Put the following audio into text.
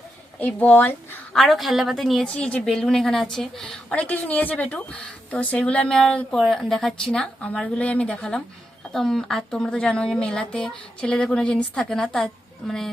এই বল, আরও খেলনাপাতি নিয়েছি, এই যে বেলুন এখানে আছে, অনেক কিছু নিয়েছে বেটু। তো সেগুলো আমি আর দেখাচ্ছি না, আমারগুলোই আমি দেখালাম। আর তোমরা তো জানো যে মেলাতে ছেলেদের কোনো জিনিস থাকে না, তা মানে।